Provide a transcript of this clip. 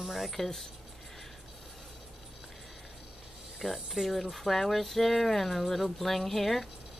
Because it's got three little flowers there and a little bling here.